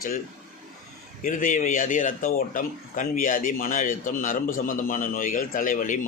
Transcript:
இருதய வியாதி, இரத்த ஓட்டம், கண் வியாதி, மன அழுத்தம், நரம்பு சம்பந்தமான நோய்கள், தலைவலி.